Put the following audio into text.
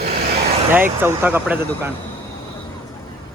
ह्या एक चौथा कपड्याचं दुकान.